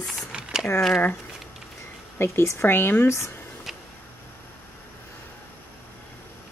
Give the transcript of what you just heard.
There are like these frames.